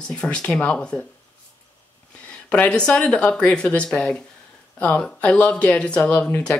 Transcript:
They first came out with it. But I decided to upgrade for this bag. I love gadgets. I love new